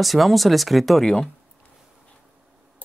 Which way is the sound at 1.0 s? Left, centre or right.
Left.